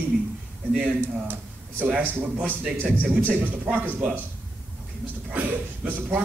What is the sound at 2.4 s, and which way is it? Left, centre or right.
A man's voice, right.